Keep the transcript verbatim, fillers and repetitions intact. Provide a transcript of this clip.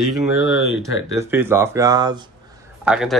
You can literally take this piece off, guys. I can take